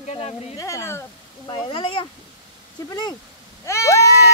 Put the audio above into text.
Vaya, dale ya. Chipilín.